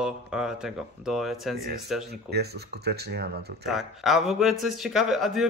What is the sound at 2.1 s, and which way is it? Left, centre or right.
Speech, right.